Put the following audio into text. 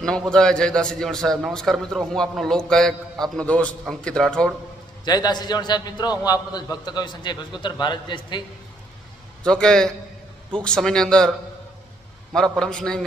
નમો બુદ્ધાય, જય દાસી જીવન સાહેબ. નમસ્કાર મિત્રો, હું આપનો લોક ગાયક, આપનો દોસ્ત અંકિત રાઠોડ. જય દાસી જીવન સાહેબ. મિત્રો, હું આપનો દોસ્ત ભક્ત કવિ સંજય ભજગોતર, ભારત દેશથી. જો કે ટૂંક સમયની અંદર મારા પરમ સ્નેહી.